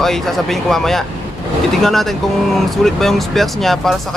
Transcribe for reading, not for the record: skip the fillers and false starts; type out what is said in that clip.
Ay sasabihin ko mamaya. Titignan natin kung sulit ba yung spares niya para sa